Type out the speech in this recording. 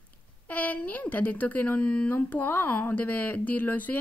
E niente, ha detto che non può, deve dirlo ai suoi